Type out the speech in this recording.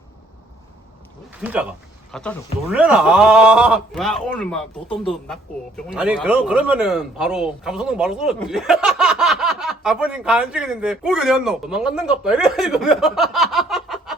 진짜가. 가짜죠. 놀래라. 와, 오늘 막 도돈도 낮고 병원이 아니 그러면은 바로 감성동 바로 쏠었지. 아버님 간식했는데 고기 어디 갔노? 도망갔는갑다 이래가지고.